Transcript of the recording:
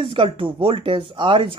Equal to voltage, R is.